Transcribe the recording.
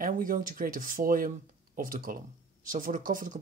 And we're going to create a volume of the column. So for the coffin